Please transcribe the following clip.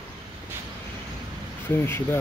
Finish it